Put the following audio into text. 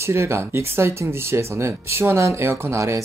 7일간 익사이팅 DC에서는 시원한 에어컨 아래에서